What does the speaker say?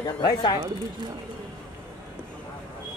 भाई। बीच में।